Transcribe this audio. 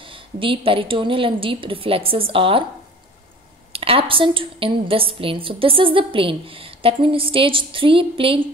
The peritoneal and deep reflexes are absent in this plane. So this is the plane. That means stage 3 plane.